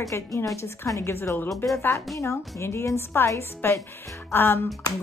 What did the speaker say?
You know, it just kind of gives it a little bit of that, you know, Indian spice. But I'm